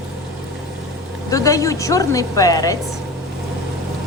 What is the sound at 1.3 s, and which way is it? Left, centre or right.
A woman's voice, centre.